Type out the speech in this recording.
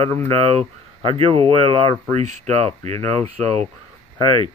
Let them know. I give away a lot of free stuff, you know, so, hey.